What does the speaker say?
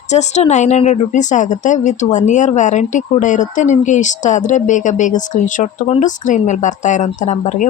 Just ₹900 ಆಗುತ್ತೆ. With 1 year warranty ಕೂಡ ಇರುತ್ತೆ. ನಿಮಗೆ ಇಷ್ಟ ಆದರೆ ಬೇಗ ಬೇಗ ಸ್ಕ್ರೀನ್ಶಾಟ್ ತೊಗೊಂಡು ಸ್ಕ್ರೀನ್ ಮೇಲೆ ಬರ್ತಾ ಇರೋಂಥ ನಂಬರ್ಗೆ.